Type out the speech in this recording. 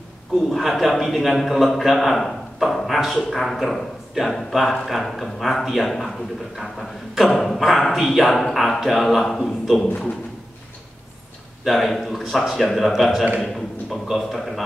Ku hadapi dengan kelegaan, termasuk kanker dan bahkan kematian. Aku berkata, kematian adalah untungku. Dari itu kesaksian telah baca dari buku penggolf terkenal.